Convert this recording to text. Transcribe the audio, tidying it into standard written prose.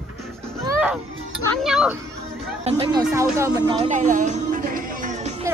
Lăn nhau. Mình phải ngồi sau cơ, mình ngồi ở đây là.